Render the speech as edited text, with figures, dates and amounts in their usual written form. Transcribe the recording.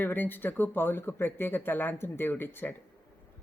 వివరించుటకు పౌలుకు ప్రత్యేక తలాంతుని దేవుడిచ్చాడు.